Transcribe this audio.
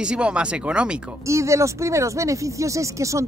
Más económico. Y de los primeros beneficios es que son